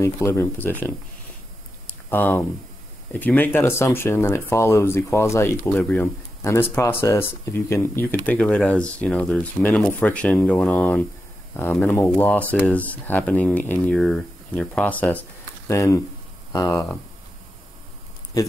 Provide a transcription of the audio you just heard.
Equilibrium position. If you make that assumption, then it follows the quasiequilibrium, and this process, if you can think of it as, you know, there's minimal friction going on, minimal losses happening in your process, then